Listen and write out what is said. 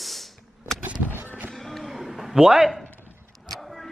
What?